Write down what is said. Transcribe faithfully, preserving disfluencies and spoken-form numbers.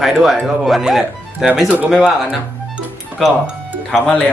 ใครด้วยก็ประมาณนี้แหละ แต่ไม่สุดก็ไม่ว่ากันนะ ก็ถามว่าแรง